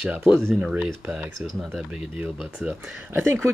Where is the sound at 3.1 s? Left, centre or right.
Right.